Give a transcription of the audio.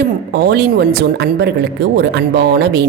All in one zone அன்பர்களுக்கு ஒரு அன்பான.